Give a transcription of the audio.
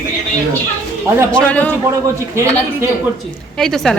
আচ্ছা, পরে করছি, পরে করছি, খেয়ে নিই, খেয়ে করছি। এই তো স্যালাড।